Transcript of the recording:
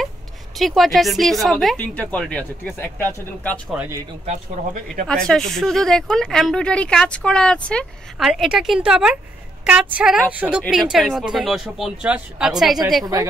3/4 sleeves হবে। তিনটা quality আছে, ঠিক আছে। একটা আছে যেরকম কাজ করা, যে এরকম কাজ করা হবে এটা। আচ্ছা, শুধু দেখুন এমব্রয়ডারি কাজ করা আছে, আর এটা কিন্তু আবার কাজ ছাড়া শুধু প্রিন্টের মধ্যে। 950। আচ্ছা, এই যে দেখুন।